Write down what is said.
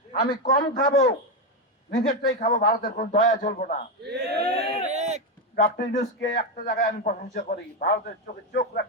আমি কম খাবো, নিজেরটাই খাবো, ভারতের কোন দয়া চলবো না। ডক্টর ইউনূসকে একটা জায়গায় আমি প্রশংসা করি, ভারতের চোখে চোখ।